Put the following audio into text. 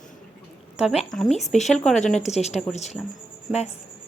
তবে আমি স্পেশাল করার জন্য একটা চেষ্টা করেছিলাম, ব্যাস।